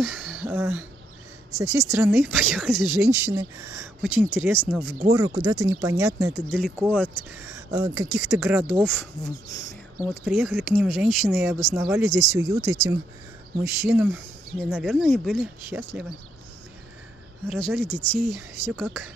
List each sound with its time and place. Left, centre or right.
0.0 s speech: centre
5.4 s speech: centre
9.5 s speech: centre
10.2 s speech: centre
17.5 s speech: centre